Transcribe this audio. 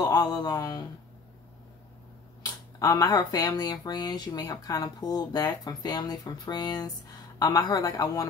All alone. I heard family and friends. You may have kind of pulled back from family, from friends. I heard like I want